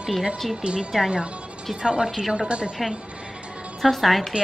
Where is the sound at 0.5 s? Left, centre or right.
Right.